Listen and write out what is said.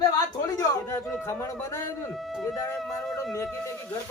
વાત થોડી દો. એ દાડે પેલું ખમણ બનાવ્યું હતું ને, એ દાડે મારો બેટો મેકી મેકી ઘર.